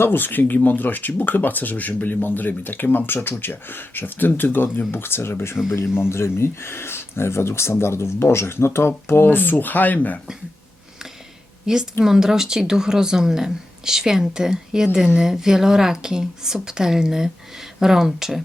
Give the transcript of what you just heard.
Znowu z Księgi Mądrości. Bóg chyba chce, żebyśmy byli mądrymi. Takie mam przeczucie, że w tym tygodniu Bóg chce, żebyśmy byli mądrymi według standardów Bożych. No to posłuchajmy. Jest w mądrości duch rozumny, święty, jedyny, wieloraki, subtelny, rączy.